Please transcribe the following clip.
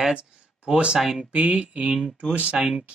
As 4 sin P into sin.